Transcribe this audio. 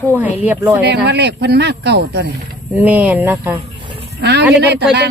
คู่ให้เรียบร้อย แสดง นะคะ ว่าเลขเพิ่นมากเก่าตัวนี้ แม่นนะคะ อ้าวอยู่ในตาราง